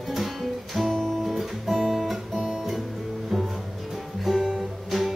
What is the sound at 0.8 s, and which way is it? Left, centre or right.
Music, centre.